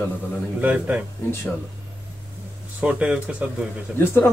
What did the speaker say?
अल्लाह ताला नहीं। Life time. इंशाअल्लाह। सोटे के साथ 2 रुपये। जिस तरह।